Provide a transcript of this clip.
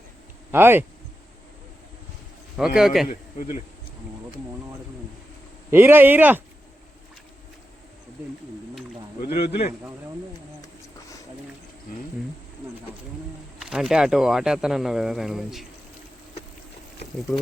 Hi, okay okay. వదిలే. ఎయిరా ఎయిరా. వదిలే వదిలే. అంటే అటు వాటేస్తానన్నావు కదా, దాని గురించి ఇప్పుడు.